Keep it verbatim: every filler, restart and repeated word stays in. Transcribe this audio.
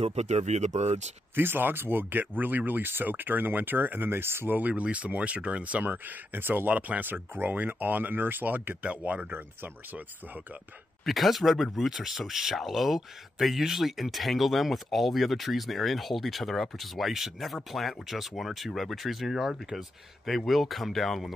They were put there via the birds. These logs will get really, really soaked during the winter, and then they slowly release the moisture during the summer. And so a lot of plants that are growing on a nurse log get that water during the summer. So it's the hookup. Because redwood roots are so shallow, they usually entangle them with all the other trees in the area and hold each other up, which is why you should never plant with just one or two redwood trees in your yard, because they will come down when the